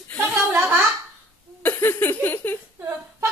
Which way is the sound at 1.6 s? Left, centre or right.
Left.